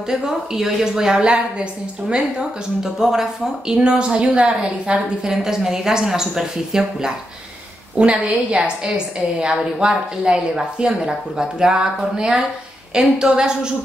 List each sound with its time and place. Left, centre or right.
0.1 s a woman's voice: centre
8.0 s a woman's voice: right